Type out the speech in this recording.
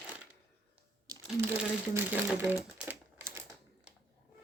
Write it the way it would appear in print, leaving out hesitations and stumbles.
ಹಿಂದೆಗಡೆ ಜುಮ್ ಜುಮ್ ಇದೆ.